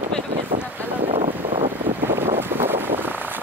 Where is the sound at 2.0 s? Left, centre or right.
Right.